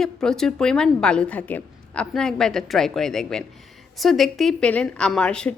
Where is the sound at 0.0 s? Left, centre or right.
Centre.